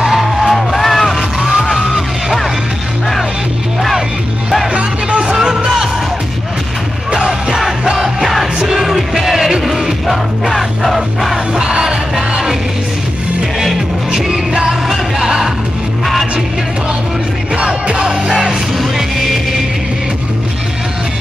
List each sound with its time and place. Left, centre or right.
0.2 s music: centre
1.4 s music: centre
4.7 s music: right
7.2 s music: centre
11.5 s music: centre
14.1 s music: centre
17.6 s music: right
18.3 s music: centre